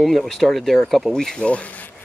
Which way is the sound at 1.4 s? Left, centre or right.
Left.